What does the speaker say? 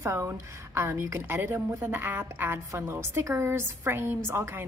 Phone. You can edit them within the app, add fun little stickers, frames, all kinds.